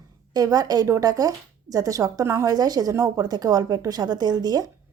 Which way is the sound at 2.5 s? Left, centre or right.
Right.